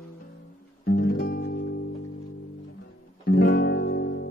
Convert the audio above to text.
(no speech)